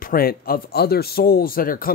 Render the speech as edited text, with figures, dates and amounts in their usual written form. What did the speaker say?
Print of other souls that are coming.